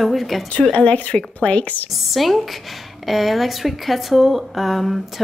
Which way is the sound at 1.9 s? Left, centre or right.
Centre.